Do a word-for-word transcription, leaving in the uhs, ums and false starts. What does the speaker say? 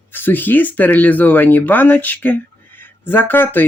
В сухі стерилізовані баночки, закатуємо.